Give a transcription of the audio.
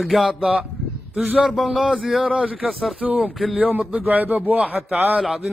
قاطع تجار بنغازي يا راجل كسرتوهم، كل يوم تطقوا على باب واحد، تعال اعطينا.